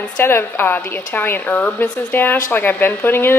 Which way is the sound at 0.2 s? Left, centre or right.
Left.